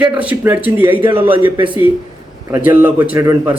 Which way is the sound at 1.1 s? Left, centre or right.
Right.